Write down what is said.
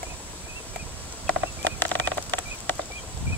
(no speech)